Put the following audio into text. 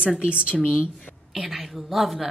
Sent these to me and I love them.